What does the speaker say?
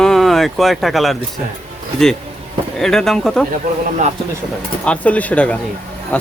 কয়েকটা কালার দিচ্ছে। জি, এটার দাম কত? এটা পড়বে আপনার 4800 টাকা। 4800 টাকা। জি।